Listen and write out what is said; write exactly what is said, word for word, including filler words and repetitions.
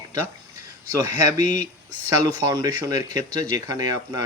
So heavy shallow ফাউন্ডেশনের ক্ষেত্রে যেখানে আপনার।